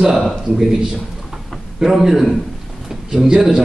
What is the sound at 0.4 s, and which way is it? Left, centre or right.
A man's voice, centre.